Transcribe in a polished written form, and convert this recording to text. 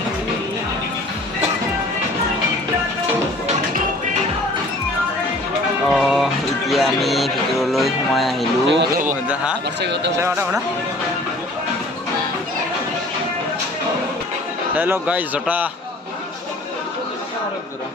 এতিয়া আমি ভিতৰলৈ সোমাই আহিলোঁ। হা, হেল্ল' গাইজ, জোতা।